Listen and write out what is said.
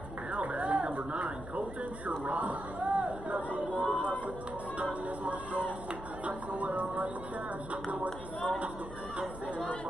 Now batting number 9, Colton Sherrod. Nothing one hustle, stunning is my strong suit. Flexing with 100 cash, look at what these songs do.